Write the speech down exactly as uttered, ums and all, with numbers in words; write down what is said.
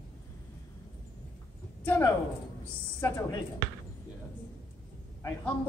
Tenno Seto Heika. Yes. I humbly.